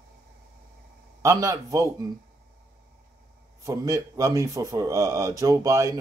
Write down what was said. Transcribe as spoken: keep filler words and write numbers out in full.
I'm not voting for Mitt, I mean for, for uh, uh, Joe Biden.